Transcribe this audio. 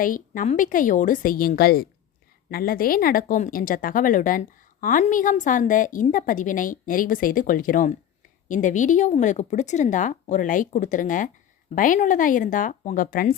நம்பிக்கையோடு செய்யுங்கள், நல்லதே நடக்கும் என்ற தகவலுடன் ஆன்மீகம் சார்ந்த இந்த பதிவினை நிறைவு செய்து கொள்கிறோம். இந்த வீடியோ உங்களுக்கு பிடிச்சிருந்தா ஒரு லைக் கொடுத்துருங்க. பயனுள்ளதாக இருந்தால் உங்கள் ஃப்ரெண்ட்ஸ்.